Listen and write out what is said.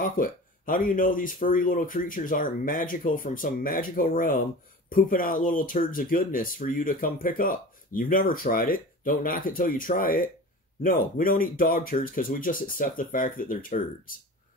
Chocolate. How do you know these furry little creatures aren't magical from some magical realm, pooping out little turds of goodness for you to come pick up? You've never tried it. Don't knock it till you try it. No, we don't eat dog turds because we just accept the fact that they're turds.